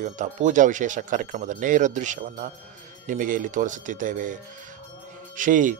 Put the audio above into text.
ಪೂಜಾ ವಿಶೇಷ ಕಾರ್ಯಕ್ರಮದ ನೇರ ದೃಶ್ಯವನ್ನು ನಿಮಗೆ ಇಲ್ಲಿ ತೋರಿಸುತ್ತಿದ್ದೇವೆ. ಶ್ರೀ.